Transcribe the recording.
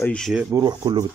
اي شيء بروح كله.